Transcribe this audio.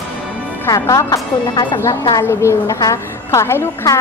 ค่ะก็ขอบคุณนะคะสำหรับการรีวิวนะคะ ขอให้ลูกค้า